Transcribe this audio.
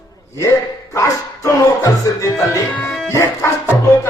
ఏ కష్టంలో కలిసింది తల్లి, ఏ కష్టంలో.